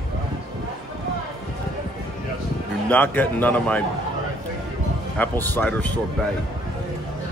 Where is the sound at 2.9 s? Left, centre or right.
Centre.